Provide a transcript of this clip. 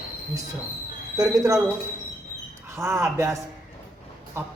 विश्राम. तर मित्रांनो, हा अभ्यास.